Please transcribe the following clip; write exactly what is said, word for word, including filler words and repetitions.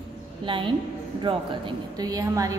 Line draw कर देंगे। तो ये हमारी।